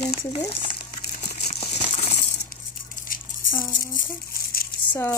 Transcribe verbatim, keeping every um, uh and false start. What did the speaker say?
Into this. Okay. So.